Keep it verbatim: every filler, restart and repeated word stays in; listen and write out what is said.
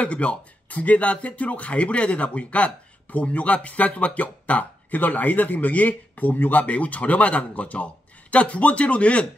급여 두 개 다 세트로 가입을 해야 되다 보니까 보험료가 비쌀 수밖에 없다. 그래서 라이나생명이 보험료가 매우 저렴하다는 거죠. 자, 두 번째로는